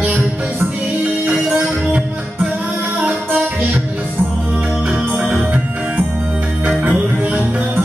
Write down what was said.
Nganti sliramu megatake tresno. Ora.